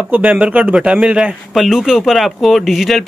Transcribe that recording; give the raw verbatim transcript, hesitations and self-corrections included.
आपको बैम्बर का दुपट्टा मिल रहा है। पल्लू के ऊपर आपको डिजिटल।